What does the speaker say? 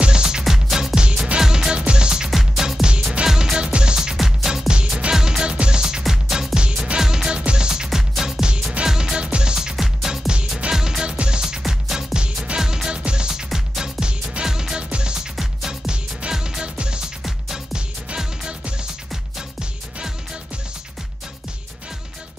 (no speech)